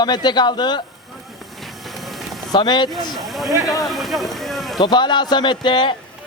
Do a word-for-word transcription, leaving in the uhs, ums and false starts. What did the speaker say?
Samet'te kaldı. Samet. Top hala Samet'te.